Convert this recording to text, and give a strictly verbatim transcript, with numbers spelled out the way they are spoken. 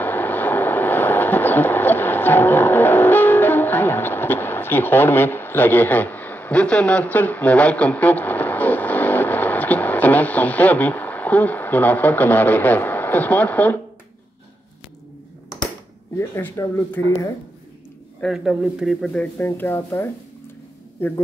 की होड़ में लगे हैं, जिससे न सिर्फ मोबाइल कंपनियों की कंपनियां भी खूब मुनाफा कमा रही है। स्मार्टफोन ये S W three है, S W three पे देखते हैं क्या आता है। ये।